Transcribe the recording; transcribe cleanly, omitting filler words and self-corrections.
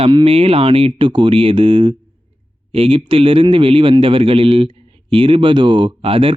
தம்மேல் ஆணையிட்டுக் கூறியது: எகிப்திலிருந்து வெளிவந்தவர்களில் 20ஓ அதற்கு.